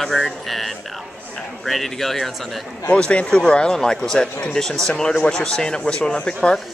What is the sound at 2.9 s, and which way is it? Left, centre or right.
Speech, left.